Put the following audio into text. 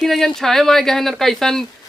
न जन छाए माए गए न कैसन।